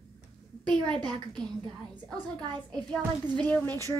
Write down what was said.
Be right back again, guys. Also, guys, if y'all like this video, make sure